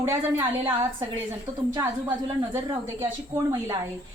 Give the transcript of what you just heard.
एवढ्या जणी आलेल्या आहात सगळेजण, तर तुमच्या आजूबाजूला नजर राहू दे की अशी कोण महिला आहे.